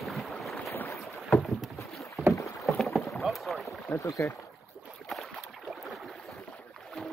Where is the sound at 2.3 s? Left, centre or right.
Left.